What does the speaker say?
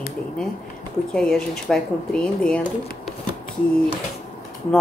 Né? Porque aí a gente vai compreendendo que